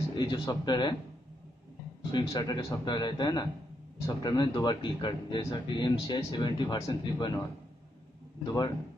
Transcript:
ये जो सॉफ्टवेयर है, स्विंग स्टार्टर का सॉफ्टवेयर रहता है ना, सॉफ्टवेयर में दो बार क्लिक कर दीजिए, जैसा कि MCI 70 version 3.1 दो बार।